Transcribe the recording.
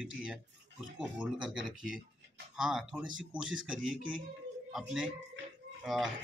है उसको होल्ड करके रखिए। हाँ, थोड़ी सी कोशिश करिए कि अपने।